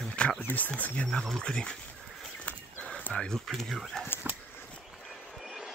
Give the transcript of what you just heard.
Gonna cut the distance and get another look at him. He looked pretty good.